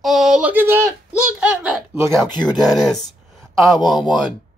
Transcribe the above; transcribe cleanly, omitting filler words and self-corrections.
Oh, look at that. Look at that. Look how cute that is. I want one.